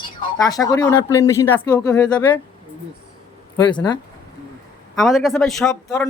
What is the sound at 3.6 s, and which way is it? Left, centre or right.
Speech, centre.